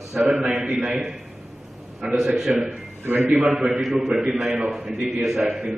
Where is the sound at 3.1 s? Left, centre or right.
Right.